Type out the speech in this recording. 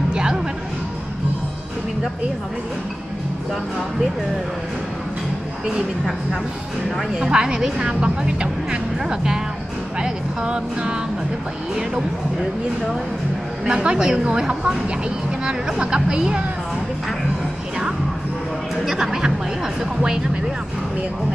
Dở không phải nói. Thì mình góp ý họ mới biết, còn họ không biết cái gì mình thẳng thắn mình nói vậy. Không phải, mẹ biết sao không? Con có cái chuẩn ăn rất là cao, phải là cái thơm ngon rồi cái vị nó đúng. Thì đương nhiên rồi. Mà có nhiều người không có vậy, cho nên là lúc mà góp ý á họ không biết ăn. Thì đó, nhất là mấy thằng Mỹ hồi xưa con quen á, mẹ biết không? Miệng của.